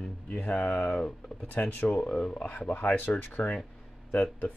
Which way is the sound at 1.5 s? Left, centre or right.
Left.